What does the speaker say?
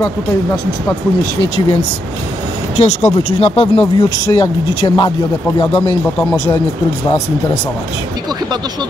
Tutaj w naszym przypadku nie świeci, więc ciężko wyczuć. Na pewno w U3, jak widzicie, ma diodę powiadomień, bo to może niektórych z Was interesować. Tylko chyba doszło.